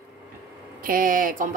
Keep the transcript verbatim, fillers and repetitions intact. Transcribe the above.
Oke,